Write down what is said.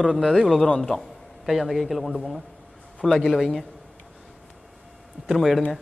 இருந்தது இவ்வளோ தூரம் வந்துட்டோம். கை அந்த கை கீழே கொண்டு போங்க, ஃபுல்லாக கீழே வைங்க, திரும்ப எடுங்க.